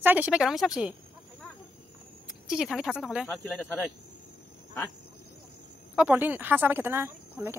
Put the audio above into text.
Chai de sibai karong sabsi. Chichi thangwi thasang tongle. O polythene ha sabai khetana.